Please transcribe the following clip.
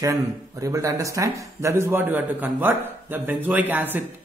Are you able to understand? That is what you have to convert the benzoic acid.